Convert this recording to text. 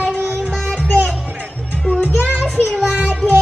माते, तुझे आशीर्वाद.